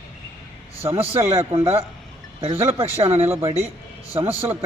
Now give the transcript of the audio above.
సమస్యలు లేకుండా ప్రజల పక్షాన నిలబడి సమస్యలు.